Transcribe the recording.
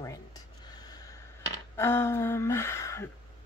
Rent.